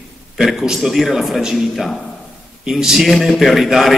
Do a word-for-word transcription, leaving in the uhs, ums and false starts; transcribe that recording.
per custodire la fragilità, insieme per ridare.